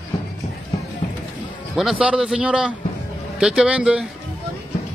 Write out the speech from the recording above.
Buenas tardes, señora. ¿Qué vende?